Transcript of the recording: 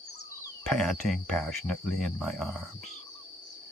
panting passionately in my arms.